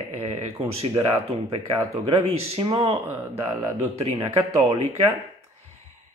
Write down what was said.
È considerato un peccato gravissimo dalla dottrina cattolica.